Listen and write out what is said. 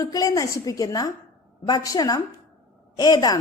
പുഴുക്കളെ നശിപ്പിക്കുന്ന ഭക്ഷണം ഏതാണ്?